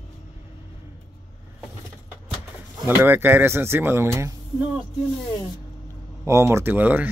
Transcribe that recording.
No le va a caer eso encima, don Miguel. No, tiene... O amortiguadores.